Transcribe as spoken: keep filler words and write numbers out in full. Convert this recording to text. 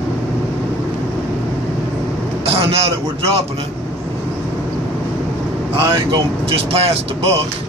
Now that we're dropping it, I ain't gonna just pass the buck.